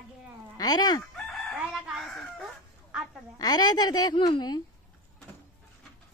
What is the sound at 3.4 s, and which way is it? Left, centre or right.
Speech, left.